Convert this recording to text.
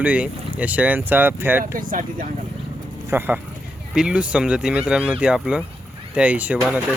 आहे. या शेळ्यांचा फॅट हा पिल्लूच समजते मित्रांनो ती आपलं, त्या हिशोबानं त्या.